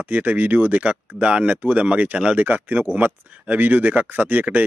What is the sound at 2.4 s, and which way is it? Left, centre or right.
Speech, right.